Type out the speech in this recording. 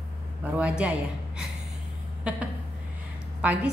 Baru aja ya. Pagi.